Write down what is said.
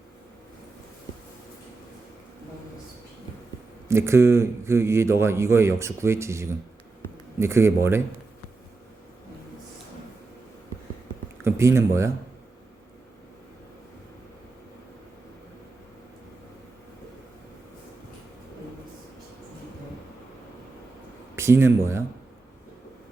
마이너스 B. 근데 이게 너가 이거의 역수 구했지 지금. 근데 그게 뭐래? 마이너스 3. 그럼 b는 뭐야? 마이너스 B분의 1. B는 뭐야?